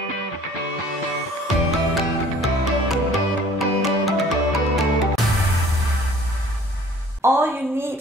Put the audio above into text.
All you need